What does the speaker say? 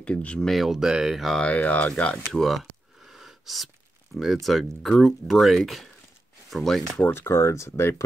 Package mail day. I got to it's a group break from Layton Sports Cards. They